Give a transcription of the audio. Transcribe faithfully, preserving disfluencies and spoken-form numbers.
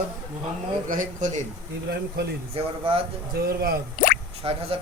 মোহাম্মদ ইব্রাহিম খলিল। ইব্রাহিম খলিল। জেওয়ারবাদ। জোরবাদ। ষাট হাজার।